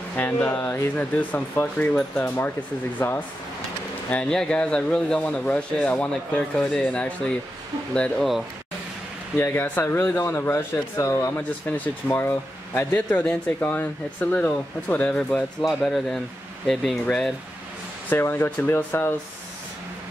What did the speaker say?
And he's gonna do some fuckery with Marcus's exhaust. And yeah, guys, I really don't want to rush it. I want to clear coat it and actually let, oh. Yeah, guys, I really don't want to rush it, so I'm gonna just finish it tomorrow. I did throw the intake on. It's a little, it's whatever, but it's a lot better than it being red. So you want to go to Leo's house.